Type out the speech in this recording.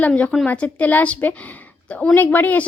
যখন মাছের তেল আসবে, তো অনেকবারই এসে।